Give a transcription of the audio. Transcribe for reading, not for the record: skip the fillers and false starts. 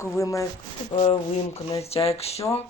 вимкнеться. Якщо.